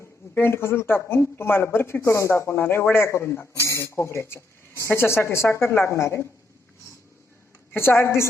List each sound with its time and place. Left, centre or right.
0.3 s speech: left
2.6 s a woman's voice: left
7.8 s a woman's voice: left